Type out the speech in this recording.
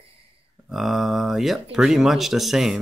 Yeah, pretty much the same.